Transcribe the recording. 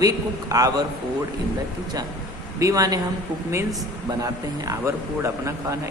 We cook our food in the kitchen. We माने हम, cook means बनाते हैं, our food अपना खाना,